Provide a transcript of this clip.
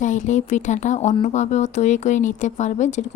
চাইলে পিঠাটা অন্যভাবেও তৈরি করে নিতে পারবে, যেরকম।